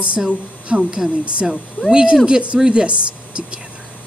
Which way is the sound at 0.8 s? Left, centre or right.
Centre.